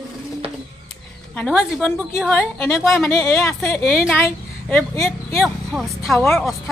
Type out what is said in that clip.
মানুহৰ জীৱনবোৰ কি হয় এনেকুৱাই, মানে এই আছে এই নাই, এই স্থাৱৰ।